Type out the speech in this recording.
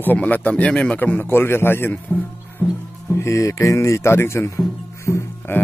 Khom a la tam em em a, kan umna kawl vel hai hin. Hi keini ta ding chun